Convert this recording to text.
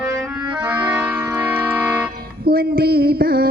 ಒಂದೇ.